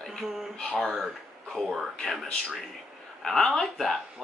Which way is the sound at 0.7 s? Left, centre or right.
Centre.